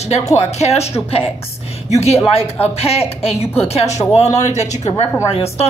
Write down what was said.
They're called castor packs. You get like a pack and you put castor oil on it that you can wrap around your stomach.